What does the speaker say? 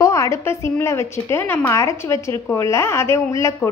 இப்போது அடுப்பை சிம்மில் வச்சுட்டு நம்ம அரைச்சி வச்சுருக்கோம்ல அதை உள்ளே.